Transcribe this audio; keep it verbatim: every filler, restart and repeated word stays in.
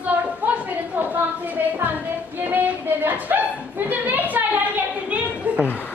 Zor. Boş verin toplantıyı beyefendi. Yemeğe gidelim. Müdür bey çaylar getirdi.